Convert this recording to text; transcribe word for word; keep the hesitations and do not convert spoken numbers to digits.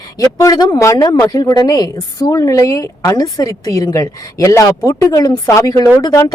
எப்பொழுதும் மன மகிழ்வுடனே சூழ்நிலையை அனுசரித்து இருங்கள். எல்லா பூட்டுகளும் சாவிகளோடு தான்.